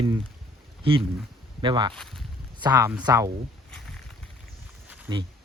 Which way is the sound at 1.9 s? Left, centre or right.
Centre.